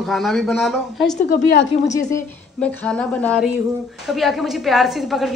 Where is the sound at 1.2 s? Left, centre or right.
Left.